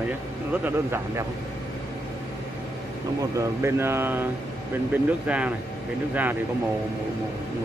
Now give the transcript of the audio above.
Nó rất là đơn giản, đẹp không? Nó một bên nước da này, bên nước da thì có màu.